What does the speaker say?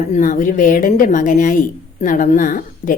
ഒരു വേടന്റെ മകനായി നടന്ന.